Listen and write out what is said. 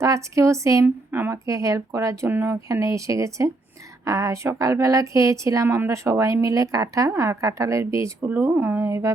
তো আজকেও সেম আমাকে হেল্প করার জন্য এখানে এসে গেছে। আর সকালবেলা খেয়েছিলাম আমরা সবাই মিলে কাঁঠাল, আর কাঁঠালের বীজগুলো এভাবে।